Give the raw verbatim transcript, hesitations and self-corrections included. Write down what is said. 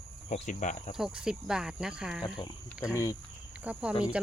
หกสิบ บาทครับ หกสิบบาทนะคะ ครับผมก็มี ก็พอมีจ